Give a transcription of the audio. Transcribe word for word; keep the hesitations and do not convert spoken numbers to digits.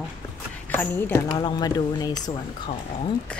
คราวนี้เดี๋ยวเราลองมาดูในส่วนของ